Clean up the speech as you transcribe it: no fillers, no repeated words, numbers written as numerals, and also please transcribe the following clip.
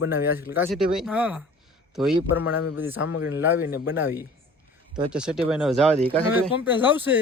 બનાવી આજકાલ, કા શેઠીભાઈ? હા. તો એ પ્રમાણે અમે બધી સામગ્રી લાવીને બનાવી. તો અત્યારે શેઠીભાઈને હવે જવા દઈએ, કા શેઠીભાઈ? હવે પંપે જાવશે.